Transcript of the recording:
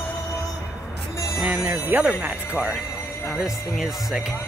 And there's the other Matt's car. Now this thing is sick.